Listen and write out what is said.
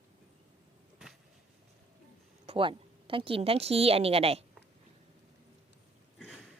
พวน ทั้งกินทั้งขี้ อันนี้ก็ได้